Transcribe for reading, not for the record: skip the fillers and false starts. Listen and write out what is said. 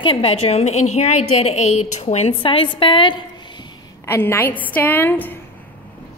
Second bedroom, in here I did a twin size bed, a nightstand.